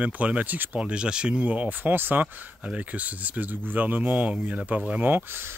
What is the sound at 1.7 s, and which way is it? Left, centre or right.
Speech, right.